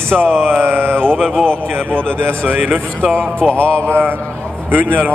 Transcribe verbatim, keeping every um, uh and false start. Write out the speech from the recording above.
Overvåker både det som er i lufta, på havet, under.